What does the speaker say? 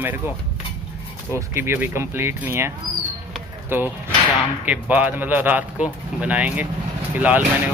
मेरे को, तो उसकी भी अभी कंप्लीट नहीं है, तो शाम के बाद मतलब रात को बनाएंगे। फ़िलहाल मैंने।